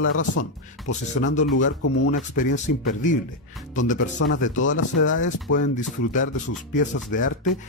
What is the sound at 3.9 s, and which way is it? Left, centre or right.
Speech, left.